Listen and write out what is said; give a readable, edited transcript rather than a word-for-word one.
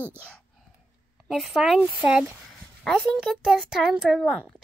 Miss Fine said, "I think it is time for lunch."